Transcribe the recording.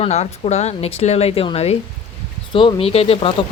Arch కూడా next level అయితే ఉన్నది. సో మీకైతే ప్రతి ఒక్క.